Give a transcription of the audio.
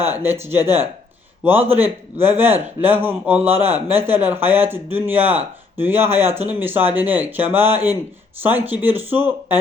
Neticede. Vadrib ve ver lehum onlara meselel hayati dünya, dünya hayatının misalini, kemain sanki bir su.